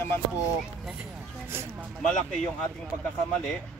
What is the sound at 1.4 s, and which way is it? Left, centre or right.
Speech, right.